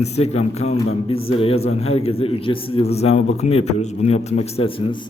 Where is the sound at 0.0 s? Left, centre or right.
Left.